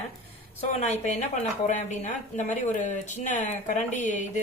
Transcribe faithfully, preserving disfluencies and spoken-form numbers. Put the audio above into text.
So நான் இப்போ என்ன பண்ண போகிறேன் அப்படின்னா, இந்த மாதிரி ஒரு சின்ன கரண்டி இது.